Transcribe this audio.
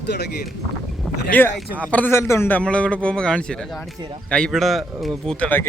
ഇനി അപ്പുറത്തെ സ്ഥലത്തുണ്ട്, നമ്മളിവിടെ പോകുമ്പോൾ കാണിച്ചു തരാം. കാണിച്ചു തരാം. ഇവിടെ പൂത്തിടക്കായിരുന്നു.